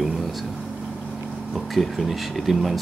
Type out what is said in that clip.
Tumors. Yeah. Okay, finish. 18 months.